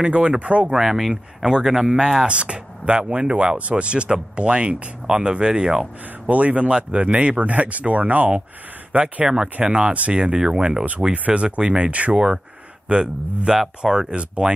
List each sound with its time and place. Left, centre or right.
0.0 s speech: right
0.7 s speech: centre
2.2 s speech: right
6.2 s speech: right
9.2 s speech: centre
13.5 s speech: centre
13.9 s speech: right